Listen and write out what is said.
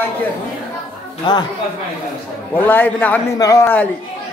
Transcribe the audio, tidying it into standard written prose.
ها والله ابن عمي معه آلي.